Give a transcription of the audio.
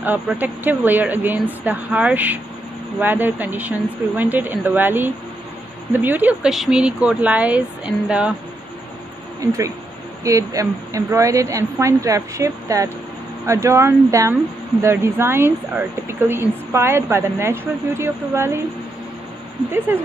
A protective layer against the harsh weather conditions prevented in the valley. The beauty of Kashmiri coat lies in the intricate embroidered and fine craftsmanship that adorn them. The designs are typically inspired by the natural beauty of the valley. This is